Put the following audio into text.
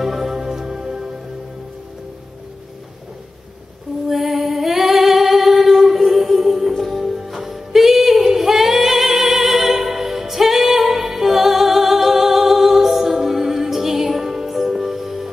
When we've been here 10,000 years.